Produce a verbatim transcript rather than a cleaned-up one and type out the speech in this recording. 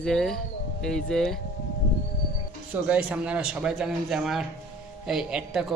যে এই যে সো গাইস, আপনারা সবাই জানেন যে আমার এই একটা।